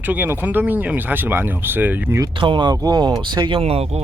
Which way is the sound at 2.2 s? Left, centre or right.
Right.